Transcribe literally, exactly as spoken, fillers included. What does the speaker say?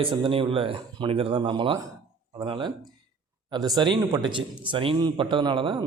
சிந்தனை உள்ள மனிதர் தான் நாமெல்லாம். அதனால் அது சரின்னு பட்டுச்சு. சரின்னு பட்டதுனால தான்.